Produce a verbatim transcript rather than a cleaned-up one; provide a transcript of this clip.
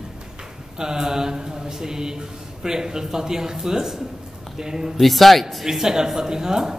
Uh, I say pray Al-Fatihah first, then Recite. Recite Al-Fatihah.